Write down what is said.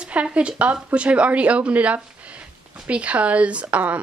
Package up, which I've already opened it up because